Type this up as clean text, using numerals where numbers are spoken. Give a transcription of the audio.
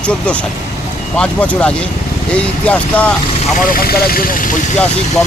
14 সালে, 5 বছর আগে। এই ইতিহাসটা আমার ওখানকার একজন ঐতিহাসিক।